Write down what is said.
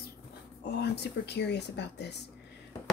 Oh, I'm super curious about this.